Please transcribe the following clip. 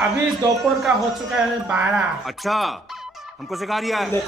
अभी दोपहर का हो चुका है 12। अच्छा, हमको सिखा रिया है।